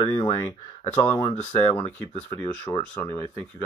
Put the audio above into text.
But anyway, that's all I wanted to say. I want to keep this video short. So anyway, thank you guys.